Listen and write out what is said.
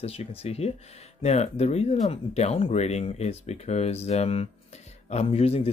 As you can see here. Now, the reason I'm downgrading is because I'm using this.